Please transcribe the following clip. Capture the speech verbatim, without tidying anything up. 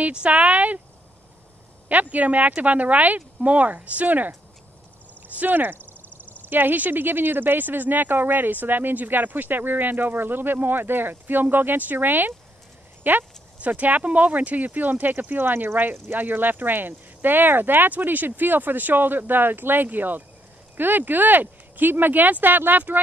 Each side. Yep, get him active on the right. More, sooner, sooner. Yeah, he should be giving you the base of his neck already, so that means you've got to push that rear end over a little bit more. There, feel him go against your rein? Yep. So tap him over until you feel him take a feel on your right, uh, your left rein. There, that's what he should feel for the shoulder, the leg yield. Good, good. Keep him against that left rein.